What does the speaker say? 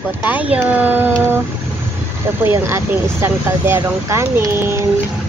Po tayo. Ito po yung ating isang kalderong kanin.